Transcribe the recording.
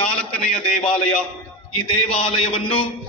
ನಾಲ್ಕನೆಯ ದೇವಾಲಯ. ಈ ದೇವಾಲಯವನ್ನು